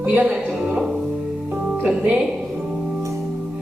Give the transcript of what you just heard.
미련할 정도로. 그런데.